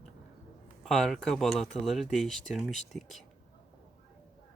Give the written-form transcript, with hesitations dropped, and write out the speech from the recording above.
Arka balataları değiştirmiştik.